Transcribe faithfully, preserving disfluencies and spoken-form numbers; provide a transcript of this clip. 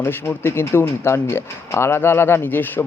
গণেশ মূর্তি কিন্তু তার আলাদা আলাদা নিজস্ব।